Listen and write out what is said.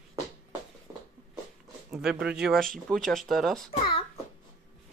Wybrudziłaś i puciasz teraz? Tak.